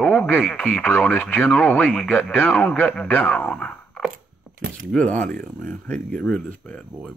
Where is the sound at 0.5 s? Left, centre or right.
Centre.